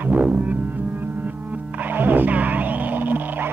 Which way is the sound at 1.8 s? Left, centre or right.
Right.